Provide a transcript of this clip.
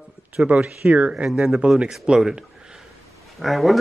To about here, and then the balloon exploded. I wonder